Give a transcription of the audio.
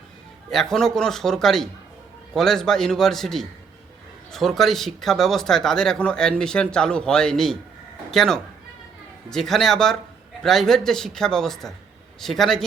এখনও কোনো সরকারি কলেজ বা ইউনিভার্সিটি সরকারি শিক্ষা ব্যবস্থায় তাদের এখনও অ্যাডমিশন চালু হয়নি। কেন? যেখানে আবার প্রাইভেট যে শিক্ষা ব্যবস্থা সেখানে।